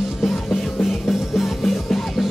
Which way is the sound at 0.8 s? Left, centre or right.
Centre.